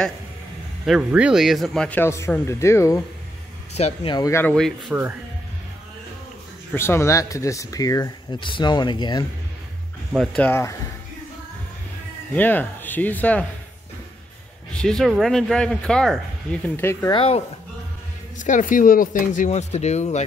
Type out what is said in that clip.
There really isn't much else for him to do, except, you know, we got to wait for some of that to disappear. It's snowing again. But yeah, she's a running driving car. You can take her out. He's got a few little things he wants to do, like